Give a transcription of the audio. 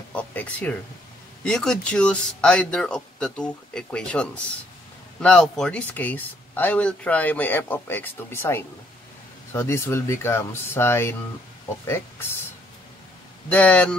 Of x here. You could choose either of the two equations. Now, for this case, I will try my f of x to be sine. So this will become sine of x. Then,